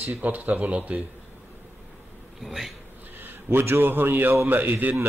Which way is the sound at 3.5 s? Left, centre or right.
Right.